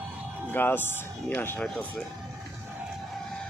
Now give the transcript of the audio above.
গাছ নিয়ে আসা হইতেছে।